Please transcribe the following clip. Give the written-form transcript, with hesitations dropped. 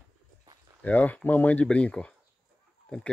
É a mamãe de brinco, ó. Tanto que